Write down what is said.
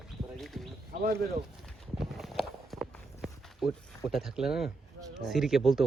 আবার বেরো। ওটা থাকলে না সিরিকে বলতে।